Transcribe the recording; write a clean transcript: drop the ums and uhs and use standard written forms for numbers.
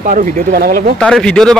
আৰু ভিডিঅ'টো বনাব লাগিব। তাৰে ভিডিঅ'টো।